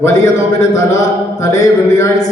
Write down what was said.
വലിയ നോമ്പിന് തലേ വെള്ളിയാഴ്ച.